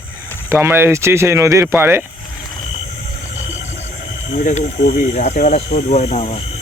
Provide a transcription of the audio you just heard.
তো আমরা এসেছি সেই নদীর পাড়ে। নদীটা খুব গভীর, রাতেরবেলা স্রোত বয় না আবার।